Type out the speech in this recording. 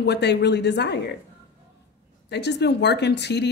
What they really desired. They just been working tedious.